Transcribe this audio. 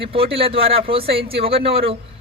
పోటీల ద్వారా ప్రోత్సహించి ఒకరినొకరు.